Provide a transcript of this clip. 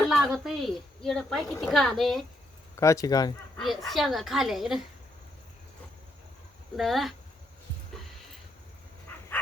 लागत आहे. येडं पाय किती घाण आहे. काची गाणी? शेंगा खाल्या येड.